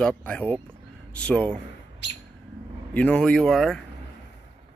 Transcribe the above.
Up, I hope. So, you know who you are.